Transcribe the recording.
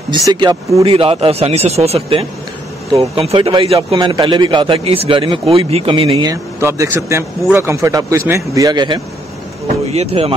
जिससे कि आप पूरी रात आसानी से सो सकते हैं। तो कंफर्ट वाइज आपको मैंने पहले भी कहा था कि इस गाड़ी में कोई भी कमी नहीं है। तो आप देख सकते हैं पूरा कंफर्ट आपको इसमें दिया गया है। तो ये थे हमारे।